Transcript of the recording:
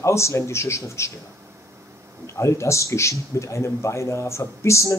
Ausländische Schriftsteller. Und all das geschieht mit einem beinahe verbissenen